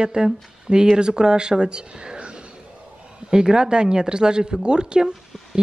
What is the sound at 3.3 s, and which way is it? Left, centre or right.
Speech, right.